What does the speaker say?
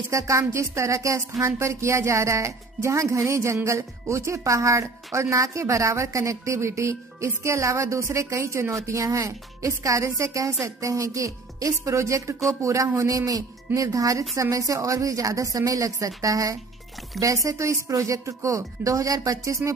का काम जिस तरह के स्थान पर किया जा रहा है, जहां घने जंगल, ऊंचे पहाड़ और ना के बराबर कनेक्टिविटी, इसके अलावा दूसरे कई चुनौतियां हैं। इस कारण से कह सकते हैं कि इस प्रोजेक्ट को पूरा होने में निर्धारित समय से और भी ज्यादा समय लग सकता है। वैसे तो इस प्रोजेक्ट को 2025 में।